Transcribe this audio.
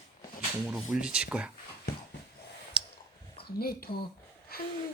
공으로 물리칠 거야. 근데 더 한.